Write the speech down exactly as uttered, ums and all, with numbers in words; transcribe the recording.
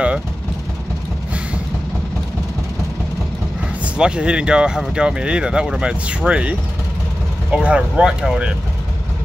It's lucky he didn't go have a go at me either. That would have made three. I would have had a right go at him.